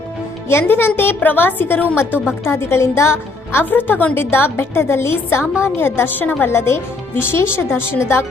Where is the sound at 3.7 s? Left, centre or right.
Left.